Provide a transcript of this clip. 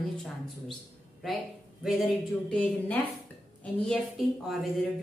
Transfers, right? Whether it you take NEFT, NEFT, or whether